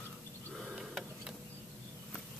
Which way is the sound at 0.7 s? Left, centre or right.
Centre.